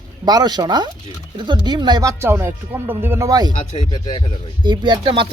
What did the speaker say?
1200 না? জি। এটা তো ডিম নাই, বাচ্চাও নাই, একটু কম টম দিবেন না ভাই? আচ্ছা, এই পেয়ারটা 1000 ভাই। এই পেয়ারটা মাত্র।